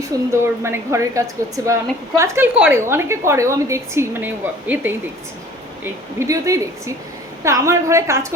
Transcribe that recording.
সুন্দর মানে ঘরের কাজ করছে, বা অনেক আজকাল করেও, অনেকে করেও, আমি দেখছি, মানে এতেই দেখছি, এই ভিডিওতেই দেখছি। তা আমার ঘরে কাজ।